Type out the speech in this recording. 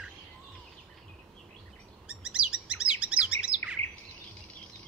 (no speech)